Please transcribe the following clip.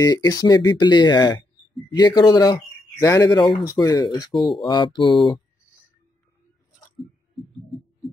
इसमें भी प्ले है। ये करो ज़रा, ज़ैन इधर आओ, इसको आप।